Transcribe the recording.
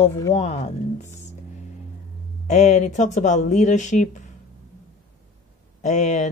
Of Wands. And it talks about leadership. And